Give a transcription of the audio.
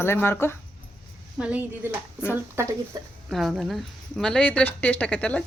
Malai Marco. Malai ಇದ್ದಿದ್ದಿಲ್ಲ, ಸ್ವಲ್ಪ ತಟಗಿತ್ತು. ಹೌದನ? ಮಲೈ ಇದ್ರೆ ಎಷ್ಟು ಟೇಸ್ಟ್ ಆಕೈತಲ್ಲ.